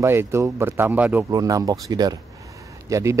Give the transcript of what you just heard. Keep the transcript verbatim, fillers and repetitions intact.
Yaitu bertambah dua puluh enam box girder. Jadi.